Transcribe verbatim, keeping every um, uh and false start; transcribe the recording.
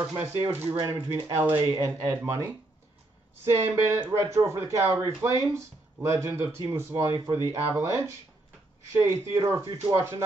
Messier, which will be random between L A and Ed Money. Sam Bennett Retro for the Calgary Flames. Legends of Teemu Selanne for the Avalanche. Shea Theodore Future Watch.